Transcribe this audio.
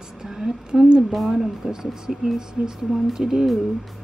Start from the bottom because it's the easiest one to do.